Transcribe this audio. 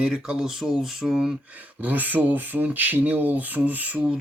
Amerikalısı olsun, Rusu olsun, Çin'i olsun,